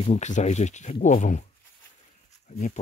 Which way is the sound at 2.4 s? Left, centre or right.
Left.